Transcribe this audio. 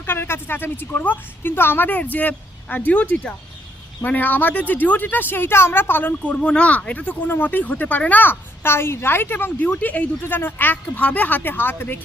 সরকারের কাছে চেঁচামেচি করব, কিন্তু আমাদের যে ডিউটিটা, মানে আমাদের যে ডিউটিটা সেইটা আমরা পালন করব না, এটা তো কোনো মতেই হতে পারে না। তাই রাইট এবং ডিউটি এই দুটো যেন একভাবে হাতে হাত রেখে।